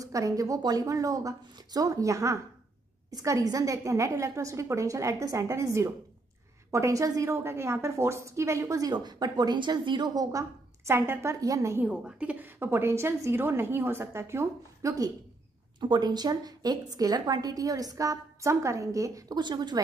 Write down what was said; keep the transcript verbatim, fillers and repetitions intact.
करेंगे वो polygon law होगा। सो, यहाँ इसका रीजन देखते हैं, net electrostatic potential at the centre is zero. Potential zero होगा कि यहाँ पर फोर्स की वैल्यू को zero, but potential zero होगा सेंटर पर या नहीं होगा, ठीक है। तो पोटेंशियल जीरो नहीं हो सकता, क्यों? क्योंकि पोटेंशियल एक स्केलर क्वांटिटी है और इसका आप सम करेंगे तो कुछ ना कुछ।